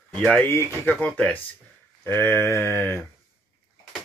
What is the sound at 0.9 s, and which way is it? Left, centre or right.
Speech, centre.